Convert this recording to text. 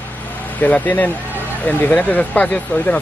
Que la tienen en diferentes espacios. Ahorita nos